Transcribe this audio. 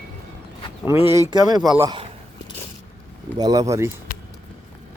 আমি এই কামে বালা বালা পারি।